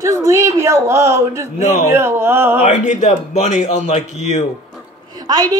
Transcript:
Just leave me alone. Just leave me alone. I need that money, unlike you. I need.